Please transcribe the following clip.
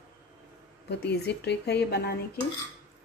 बहुत easy trick है ये बनाने की।